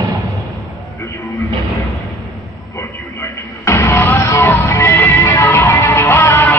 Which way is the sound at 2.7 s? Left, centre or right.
Left.